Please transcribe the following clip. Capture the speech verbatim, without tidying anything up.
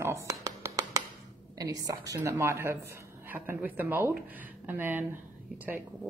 Off any suction that might have happened with the mold, and then you take